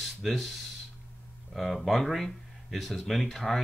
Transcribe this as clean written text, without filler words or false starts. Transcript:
This boundary is as many times.